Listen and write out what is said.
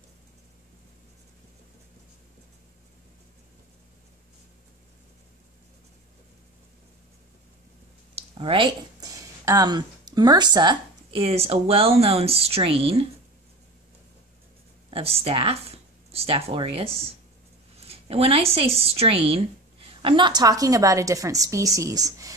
All right. MRSA is a well-known strain of Staph aureus. And when I say strain, I'm not talking about a different species.